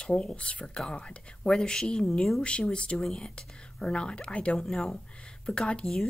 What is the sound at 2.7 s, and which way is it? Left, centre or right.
Speech, left.